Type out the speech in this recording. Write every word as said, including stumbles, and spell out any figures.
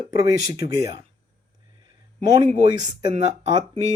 പ്രവേശിക്കുകയാണ്. Morning voice എന്ന ആത്മീയ.